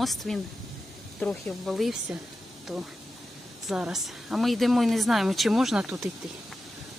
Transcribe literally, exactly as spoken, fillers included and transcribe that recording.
Мост, він трохи обвалився, то зараз. А ми йдемо і не знаємо, чи можна тут йти.